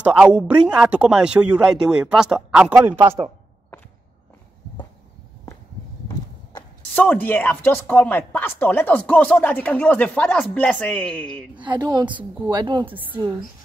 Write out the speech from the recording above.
I will bring her to come and show you right away. Pastor, I'm coming, Pastor. So dear, I've just called my pastor. Let us go so that he can give us the Father's blessing. I don't want to go. I don't want to see him.